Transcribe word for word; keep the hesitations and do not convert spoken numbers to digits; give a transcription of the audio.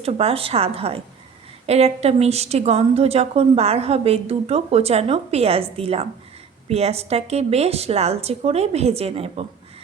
বা স্বাদ হয়। এর একটা মিষ্টি গন্ধ যখন বার হবে, দুটো কোচানো পেঁয়াজ দিলাম। পেঁয়াজটাকে বেশ লালচে করে ভেজে নেব।